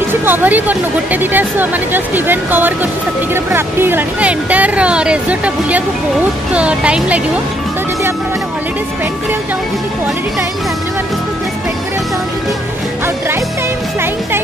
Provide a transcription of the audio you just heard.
କିଛି କଭର ହିଁ କରିନୁ, ଗୋଟେ ଦୁଇଟା ମାନେ just event cover କରିଛୁ, ସେତିକିରେ ପୁରା ରାତି ହେଇଗଲାଣି। ଏଣ୍ଟାୟାର ରେଜର୍ଟଟା ବୁଲିବାକୁ ବହୁତ ଟାଇମ୍ ଲାଗିବ। ତ ଯଦି ଆପଣମାନେ ହଲିଡେ ସ୍ପେଣ୍ଡ କରିବାକୁ ଚାହୁଁଛନ୍ତି, କ୍ୱାଲିଟି ଟାଇମ୍ ଫ୍ୟାମିଲିମାନଙ୍କ ସହିତ ସ୍ପେଣ୍ଡ କରିବାକୁ ଚାହୁଁଛନ୍ତି ଆଉ drive time, flying time.